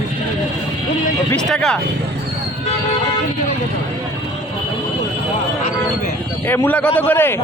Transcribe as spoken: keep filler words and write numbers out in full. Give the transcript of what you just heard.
বিশ টাকা। এ মূলা কত করে?